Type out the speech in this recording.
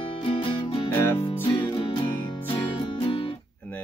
F2, E2. And then